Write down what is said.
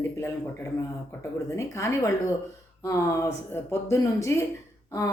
పిల్లల్ని కొట్టకూడదని. కానీ వాళ్ళు పొద్దున్నుంచి.